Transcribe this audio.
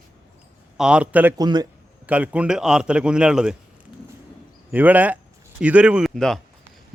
ആർത്തലക്കുന്ന്, കൽക്കുണ്ട് ആർത്തലക്കുന്നിലുള്ളത്. ഇവിടെ ഇതൊരു വീട്. എന്താ?